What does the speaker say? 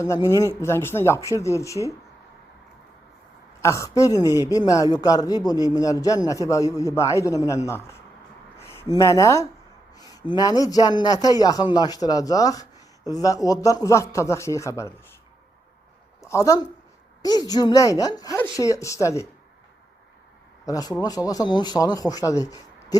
Mininin üzəngisindən yapışır, deyir ki, Əxbirni bimə yuqarribuni minəl cənnəti və yubaiduni minən nar. Məni cənnətə yaxınlaşdıracaq və oddan uzaq tutacaq şeyi xəbər ver. Adam bir cümlə ilə hər şeyi istədi. Rasulullah sallallahu aleyhi ve sellem onun sualını xoşladı.